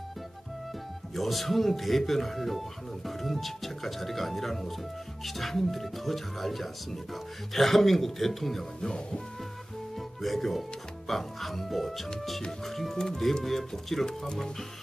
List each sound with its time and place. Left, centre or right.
1.1 s speech: centre
9.9 s music: centre
11.1 s speech: centre
14.0 s speech: centre